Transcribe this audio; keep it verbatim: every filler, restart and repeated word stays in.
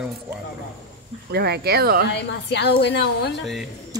Un cuatro. Yo me quedo. Está demasiado buena onda. Sí.